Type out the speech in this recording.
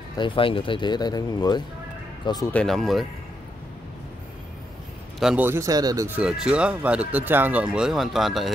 Tay phanh được thay thế tay phanh mới, cao su tay nắm mới. Toàn bộ chiếc xe đã được sửa chữa và được tân trang dọn mới hoàn toàn tại.